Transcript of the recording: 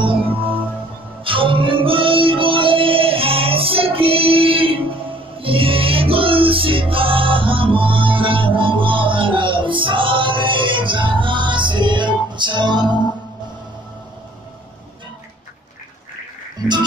हम बुलबुलें हैं इसकी, ये गुलसितां हमारा हमारा सारे जहां से अच्छा।